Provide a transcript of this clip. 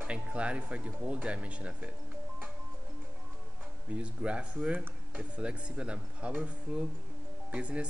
And clarify the whole dimension of it. We use GraphWear, the flexible and powerful business